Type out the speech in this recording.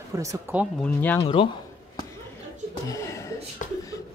프레스코 문양으로.